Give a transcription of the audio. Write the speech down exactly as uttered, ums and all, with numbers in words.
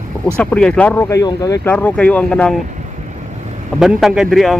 Usap guys, klaro kayo ang kagay, klaro kayo ang kanang bantang kay diri ang.